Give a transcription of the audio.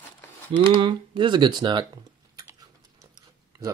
This is a good snack. Is that